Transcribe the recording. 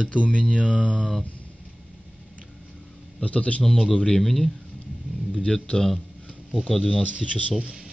Это у меня достаточно много времени, где-то около 12 часов.